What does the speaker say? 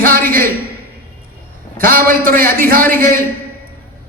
அதிகாரிகள், காவல்துறை அதிகாரிகள்.